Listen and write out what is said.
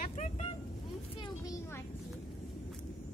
Apertar um filminho aqui.